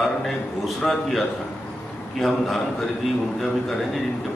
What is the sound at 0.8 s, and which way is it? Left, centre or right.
Speech, centre.